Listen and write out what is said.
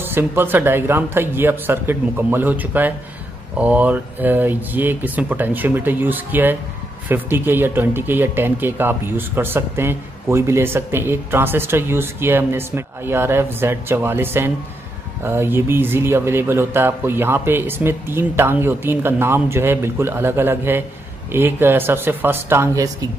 Simple सा diagram था ये, अब सर्किट मुकम्मल हो चुका है। और ये इसमें पोटेंशियोमीटर यूज़ किया है, 50K या 20K या 10K का आप यूज़ कर सकते हैं, कोई भी ले सकते हैं। एक ट्रांसिस्टर यूज़ किया है हमने इसमें IRF Z44N, ये भी इजीली अवेलेबल होता है आपको। यहाँ पे इसमें तीन टांगे होती हैं, इनका नाम जो है बिल्कुल अलग अलग है। एक सबसे फर्स्ट टांग है इसकी।